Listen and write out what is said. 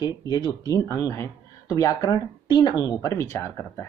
के ये जो तीन अंग हैं, तो व्याकरण तीन अंगों पर विचार करता है।